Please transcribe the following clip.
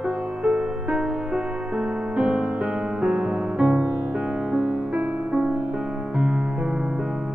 (no speech)